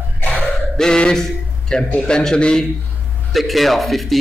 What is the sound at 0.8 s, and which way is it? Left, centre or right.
A man's voice, centre.